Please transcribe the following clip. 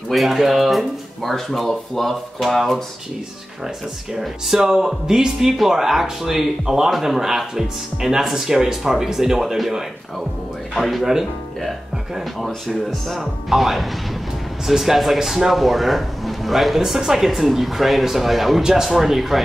Wake up, marshmallow fluff clouds. Jesus Christ, that's scary. So these people are actually, a lot of them are athletes, and that's the scariest part because they know what they're doing. Oh boy. Are you ready? Yeah. Okay. I want to see this. Out. All right. So this guy's like a snowboarder, right? But this looks like it's in Ukraine or something like that. We just were in Ukraine.